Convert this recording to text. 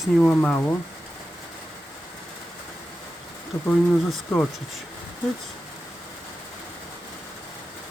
Nie łamało. To powinno zaskoczyć. Więc.